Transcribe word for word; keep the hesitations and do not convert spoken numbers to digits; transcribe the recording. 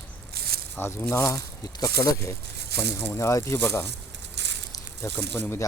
आज उन्हाळा इतका कडक आहे, पण ह्या उन्हाळ्यातही बघा, या कंपनीमध्ये.